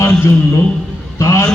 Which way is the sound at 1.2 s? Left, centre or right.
Left.